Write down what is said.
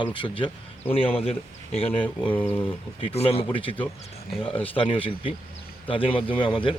আলোকসজ্জা। উনি আমাদের এখানে টিটু নামে পরিচিত স্থানীয় শিল্পী। তাদের মাধ্যমে আমাদের।